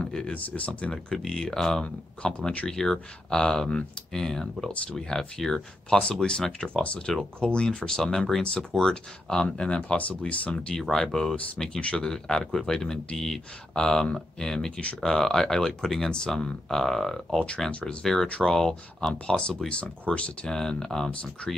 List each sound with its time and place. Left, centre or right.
0.3 s speech: left
0.9 s speech: centre
9.9 s speech: left
10.7 s speech: centre
11.8 s speech: left
12.1 s speech: centre
20.1 s speech: centre